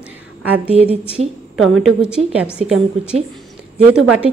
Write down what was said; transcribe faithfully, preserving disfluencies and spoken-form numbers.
আর দিয়ে দিচ্ছি টমেটো কুচি, ক্যাপসিকাম কুচি। যেহেতু বাটি।